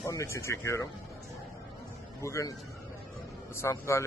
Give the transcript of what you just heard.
Onun için çekiyorum. Bugün St. Gallen.